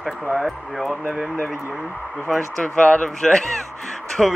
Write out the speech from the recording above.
Takhle, jo, nevím, nevidím. Doufám, že to vypadá dobře. To.